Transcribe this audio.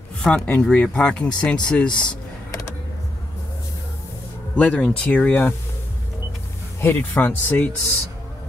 Front and rear parking sensors, leather interior, heated front seats.